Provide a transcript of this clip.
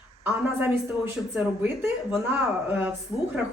А вона замість того, щоб це робити, вона вслух.